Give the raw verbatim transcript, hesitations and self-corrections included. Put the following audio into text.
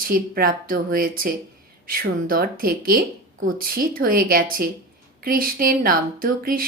প্রাপ্ত হয়েছে, সুন্দর থেকে কুৎসিত হয়ে গেছে। কৃষ্ণের নাম তো কৃষ্ণ।